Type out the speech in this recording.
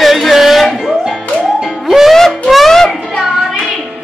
Yeah. Whoop, whoop.